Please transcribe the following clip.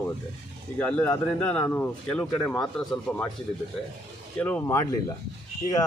ಹೋಗುತ್ತೆ. ಈಗ ಅಲ್ಲಿ ಅದರಿಂದ ನಾನು ಕೆಲವು ಕಡೆ ಮಾತ್ರ ಸ್ವಲ್ಪ ಮಾಡಿಸಿದ್ದು ಬಿಟ್ಟರೆ ಕೆಲವು ಮಾಡಲಿಲ್ಲ. ಈಗ.